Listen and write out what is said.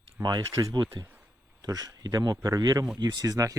Має щось бути. Тож йдемо, перевіримо і всі знахідки.